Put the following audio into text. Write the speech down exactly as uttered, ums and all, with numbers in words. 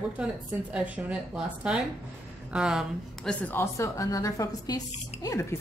Worked on it since I've shown it last time. Um, this is also another focus piece and a piece.